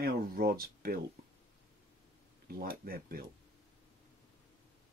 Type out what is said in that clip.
Are rods built like they're built?